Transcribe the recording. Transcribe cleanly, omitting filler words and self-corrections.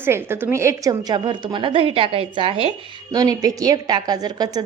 असेल तर तुम्ही 1 चमचाभर तुम्हाला दही टाकायचं आहे. दोन्हीपैकी एक टाका. जर कच्चं.